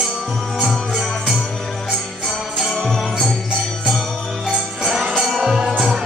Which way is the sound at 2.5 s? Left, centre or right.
Centre.